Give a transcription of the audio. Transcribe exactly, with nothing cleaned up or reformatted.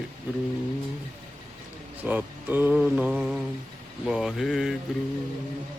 Waheguru, Satnam Waheguru.